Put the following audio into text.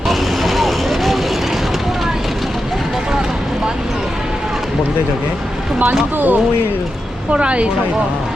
저거 오일 호라이 저거 꼭 먹으라던 그 만두. 뭔데 저게? 그 만두. 오일 호라이 저거. 호라이다.